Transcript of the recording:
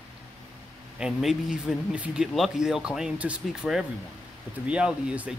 And maybe even if you get lucky, they'll claim to speak for everyone. But the reality is they